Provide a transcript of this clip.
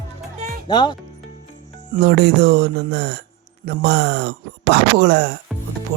No. ನೋಡಿ, ಇದು ನಮ್ಮ ಪಾಪುಗಳ ಒಂದು.